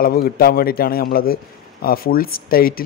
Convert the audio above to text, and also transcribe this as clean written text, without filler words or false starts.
അളവ് കിട്ടാൻ വേണ്ടിയിട്ടാണ് നമ്മളത് ഫുൾ ടൈറ്റിൽ.